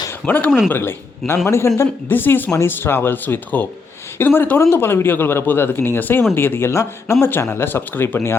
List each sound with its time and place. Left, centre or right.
0.1 s speech: left
2.0 s speech: left